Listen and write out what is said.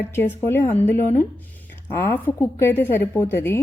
చేసుకోవాలి. అందులోనూ half cook అయితే సరిపోతుంది.